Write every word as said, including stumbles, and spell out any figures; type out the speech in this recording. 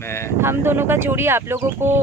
हम दोनों का जोड़ी आप लोगों को।